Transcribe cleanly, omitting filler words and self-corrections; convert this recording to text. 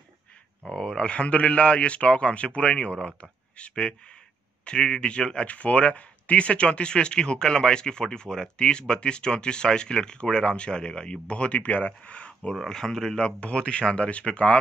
और अल्हम्दुलिल्लाह ये स्टॉक हमसे पूरा ही नहीं हो रहा होता। इस पर 3D digital H4 है, 30 से 34 वेस्ट की हुक है, लंबाई इसकी 44 है। 30, 32, 34 साइज़ की लड़की को बड़े आराम से आ जाएगा। ये बहुत ही प्यारा है और अल्हम्दुलिल्लाह बहुत ही शानदार इस पर काम।